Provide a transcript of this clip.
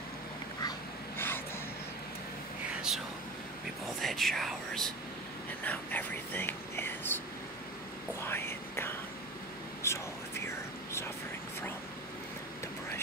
Yeah, so we both had showers, and now everything is quiet and calm. So if you're suffering from depression,